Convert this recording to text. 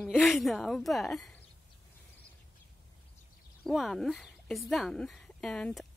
Me right now, but one is done and